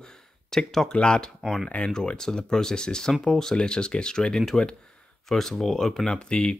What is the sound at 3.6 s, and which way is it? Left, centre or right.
Speech, left.